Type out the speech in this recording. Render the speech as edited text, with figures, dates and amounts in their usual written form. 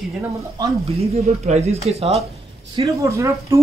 चीजें ना, मतलब अनबिलीवेबल प्राइजेस के साथ सिर्फ और सिर्फ।